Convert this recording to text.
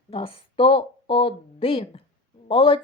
На 101. Молодці!